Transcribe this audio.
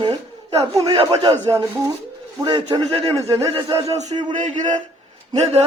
Ya bunu yapacağız yani, burayı temizlediğimizde ne deterjan suyu buraya girer ne de.